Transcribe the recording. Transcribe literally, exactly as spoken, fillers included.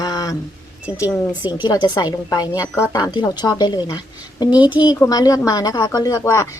าง จริงๆ สิ่งที่เราจะใส่ลงไปเนี่ยก็ตามที่เราชอบได้เลยนะ วันนี้ที่ครูมาเลือกมานะคะ ก็เลือกว่า